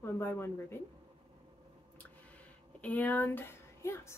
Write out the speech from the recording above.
1x1 ribbon. And yeah, so